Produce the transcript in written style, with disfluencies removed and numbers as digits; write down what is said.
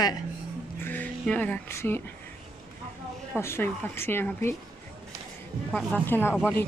Io ragazzi posso impazzire qui. Guardate la roba di.